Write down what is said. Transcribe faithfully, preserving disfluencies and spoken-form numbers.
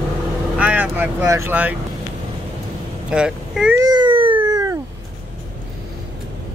I have my flashlight. Uh,